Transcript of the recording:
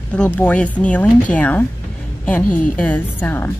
Little boy is kneeling down, and he is